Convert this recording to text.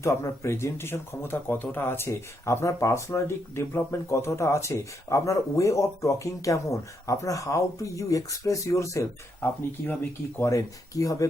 আপনার প্রেজেন্টেশন ক্ষমতা কতটা আছে, আপনার পার্সোনালিটি ডেভেলপমেন্ট কতটা আছে, আপনার way of talking কেমন, আপনার how to you express yourself, আপনি কিভাবে কি করেন, কিভাবে।